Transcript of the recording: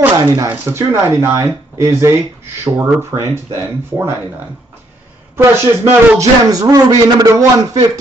499. So 299 is a shorter print than 499. Precious Metal Gems Ruby, number to 150.